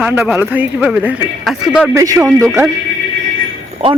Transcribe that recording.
ঠান্ডা ভালো থাকে কিভাবে দেখেন, আজকে তো আর বেশি অন্ধকার।